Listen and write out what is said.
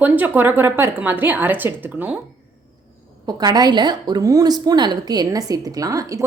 கொஞ்சம் கொரகொரப்பாக இருக்க மாதிரி அரைச்சி எடுத்துக்கணும். இப்போ கடாயில் ஒரு 3 ஸ்பூன் அளவுக்கு எண்ணெய் சேர்த்துக்கலாம். இது.